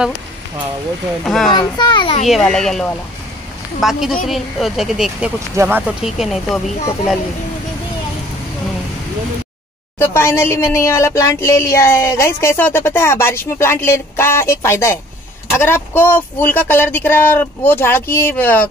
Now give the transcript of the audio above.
हाँ, वो तो। हाँ, ये वाला, येलो वाला। बाकी दूसरी जगह देखते हैं, कुछ जमा तो ठीक है, नहीं तो अभी तो फिलहाल ये। तो फाइनली मैंने ये वाला प्लांट ले लिया है। गाइस, कैसा होता है पता है, बारिश में प्लांट लेने का एक फायदा है। अगर आपको फूल का कलर दिख रहा है और वो झाड़ की।